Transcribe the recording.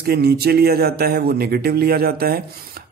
के नीचे लिया जाता है वो नेगेटिव लिया जाता है।